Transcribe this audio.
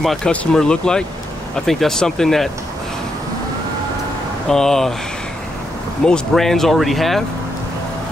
My customer look like. I think that's something that most brands already have.